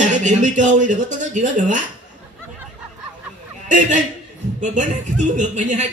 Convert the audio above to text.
Cái chuyện micro đi, đừng có tính nói chuyện đó nữa. Im đi. Rồi bữa nay cái túi ngực mày như hai.